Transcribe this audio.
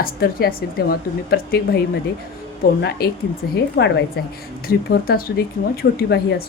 अस्तरची असेल तेव्हा तुम्ही प्रत्येक बाहीमध्ये 0.75 इंच हे वाढवायचं आहे. 3/4 असू दे किंवा छोटी बाही असू.